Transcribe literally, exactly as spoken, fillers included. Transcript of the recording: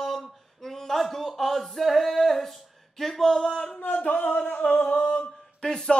نگو از عشق که باور ندارم. قصه.